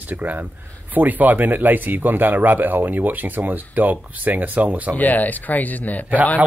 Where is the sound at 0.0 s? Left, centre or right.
Right.